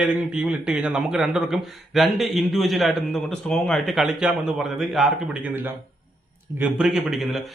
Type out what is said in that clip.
ഏതെങ്കിലും ടീമിൽ ഇട്ട് കഴിഞ്ഞാൽ നമുക്ക് രണ്ടുപേർക്കും രണ്ട് ഇൻഡിവിജ്വൽ ആയിട്ട് നിന്നുകൊണ്ട് സ്ട്രോങ് ആയിട്ട് കളിക്കാമെന്ന് പറഞ്ഞത് ആർക്ക് പിടിക്കുന്നില്ല? ഗബ്രിക്ക് പിടിക്കുന്നില്ല.